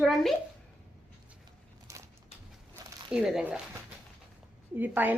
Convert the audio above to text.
చూడండి, ఈ విధంగా ఇది పైన.